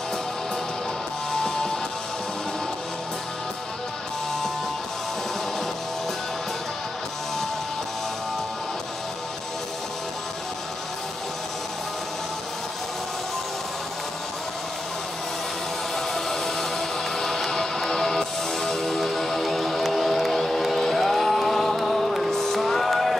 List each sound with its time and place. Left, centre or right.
1.4 s music: centre
16.3 s music: centre